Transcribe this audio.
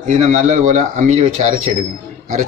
ഇതിനെ നല്ലതുപോലെ അമ്മിയിൽ വെച്ച് അരച്ചെടുക്കണം.